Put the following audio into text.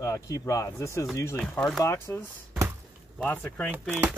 keep rods. This is usually hard boxes, lots of crankbaits.